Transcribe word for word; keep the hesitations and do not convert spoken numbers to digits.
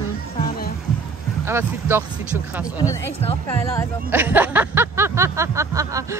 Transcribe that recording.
Schade. Aber es sieht doch, es sieht schon krass aus. Ich bin in echt auch geiler als auf dem Foto.